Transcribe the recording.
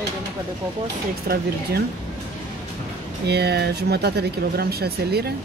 De nucă de cocos extra virgin. E jumătate de kilogram, 6 lire.